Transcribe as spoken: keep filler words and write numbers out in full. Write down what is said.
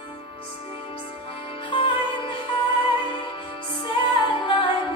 Sleeps high and high, sad like.